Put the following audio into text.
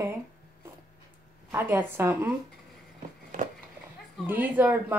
Okay. I got something. These are my